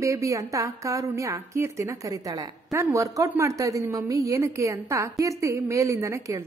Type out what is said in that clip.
Baby ಅಂತ ಕಾರುಣ್ಯ ಕೀರ್ತಿನ ಕರೀತಾಳೆ. ನಾನ್ workout ಮಾಡ್ತಾ ಇದ್ದೀನಿ ಮಮ್ಮಿ, ಏನಕ್ಕೆ ಅಂತ ಕೀರ್ತಿ ಮೇಲಿಂದನೇ ಕೇಳ್ತಾಳೆ.